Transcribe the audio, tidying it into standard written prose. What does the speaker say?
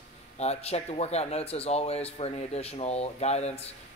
Check the workout notes as always for any additional guidance.